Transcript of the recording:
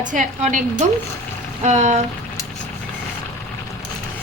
আছে অনেকদম।